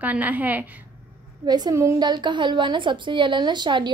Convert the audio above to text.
पकाना है। वैसे मूंग दाल का हलवा ना सबसे ज़्यादा ना शादियों।